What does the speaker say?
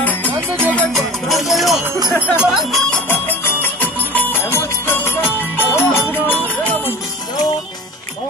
Bende göbek var. Bende yok. Ama çıkar. Devam. Devam.